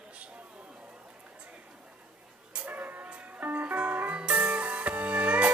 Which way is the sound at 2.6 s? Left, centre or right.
Right.